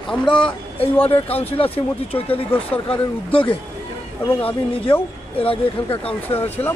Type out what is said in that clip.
আমরা এই ওয়ার্ডের কাউন্সিলর শ্রীমতী চৈতালি ঘোষ সরকারের উদ্যোগে এবং আমি নিজেও এর আগে এখানকার কাউন্সিলর ছিলাম।